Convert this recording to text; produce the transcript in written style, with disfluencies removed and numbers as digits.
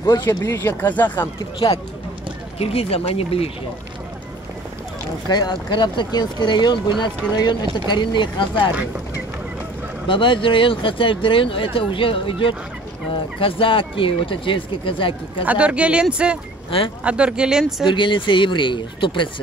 Больше ближе к казахам, кипчаки, киргизам они ближе. Карабутакентский район, Буйнакский район – это коренные хазары. Бабаевский район, Хасавюртский район – это уже идет казаки, вот эти сельские казаки. А доргелинцы? А? А доргелинцы? Доргелинцы евреи, 100%.